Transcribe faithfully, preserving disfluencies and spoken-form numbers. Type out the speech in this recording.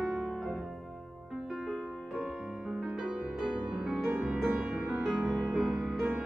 (no speech)